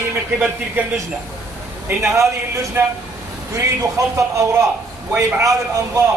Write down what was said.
من قبل تلك اللجنة. إن هذه اللجنة تريد خلط الأوراق وإبعاد الأنظار.